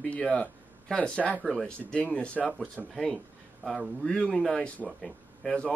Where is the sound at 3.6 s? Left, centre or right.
Centre.